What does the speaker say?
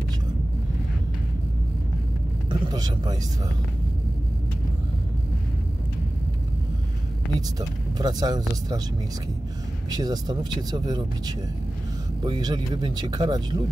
Proszę Państwa. Nic to. Wracając do Straży Miejskiej. Wy się zastanówcie, co wy robicie. Bo jeżeli wy będziecie karać ludzi,